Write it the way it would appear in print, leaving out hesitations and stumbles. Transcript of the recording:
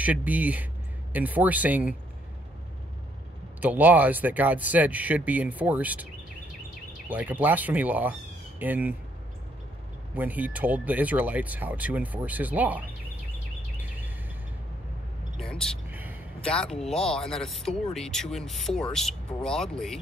Should be enforcing the laws that God said should be enforced, like a blasphemy law, in when he told the Israelites how to enforce his law. That law and that authority to enforce broadly.